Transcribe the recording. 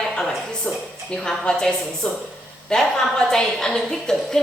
อร่อยที่สุด มีความพอใจสูงสุด และความพอใจอีกอันหนึงที่เกิดขึ้น